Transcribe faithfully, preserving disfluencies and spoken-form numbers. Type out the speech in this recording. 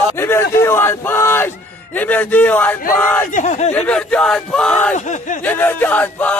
أمِس دِیِو حظ پھٲنٛسۍ، أمِس دِیِو حظ پھٲنٛسۍ، أمِس دِیِو حظ پھٲنٛسۍ، أمِس دِیِو حظ پھٲنٛسۍ۔